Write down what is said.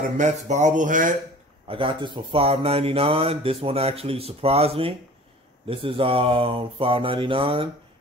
A Mets bobblehead. I got this for $5.99. This one actually surprised me. This is $5.99.